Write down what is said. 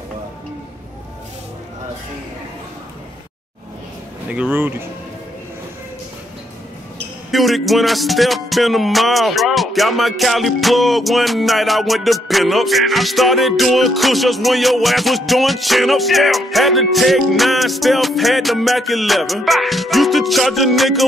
Nigga Rudy. When I step in the mall, got my Cali plug one night, I went to pinups. Started doing push-ups when your ass was doing chin-ups. Had to take 9 steps, had the Mac 11. Used to charge a nigga.